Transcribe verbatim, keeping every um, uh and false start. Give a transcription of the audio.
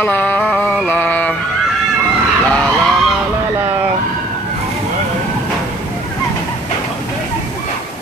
La la la la la la la.